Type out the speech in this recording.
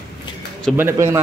Sebenarnya pengen.